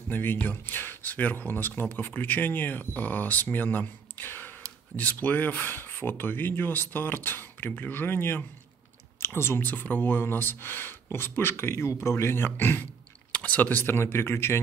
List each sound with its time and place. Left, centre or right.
0.1 s speech: left